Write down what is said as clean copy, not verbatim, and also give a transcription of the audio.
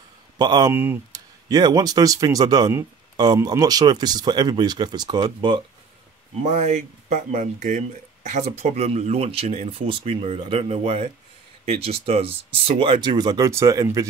But yeah, once those things are done, I'm not sure if this is for everybody's graphics card, but my Batman game has a problem launching in full screen mode. I don't know why. It just does. So what I do is I go to NVIDIA.